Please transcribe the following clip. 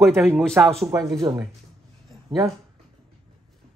Quay theo hình ngôi sao xung quanh cái giường này nhá.